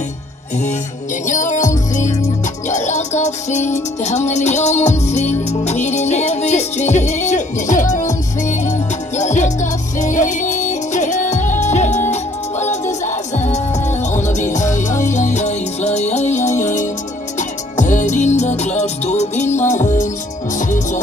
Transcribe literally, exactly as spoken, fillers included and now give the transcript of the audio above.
Hey. Ñoo ñoroon fii, ñoo lock up fii, te xam nga ni ñoo mun fii. Meet in every street. Ñoo ñoroon fii, ñoo lock up fii. Yeah. Full of disaster. I wanna be high, high, high, high, fly, high, high, high. Head in the clouds, dope in my hands. Sit.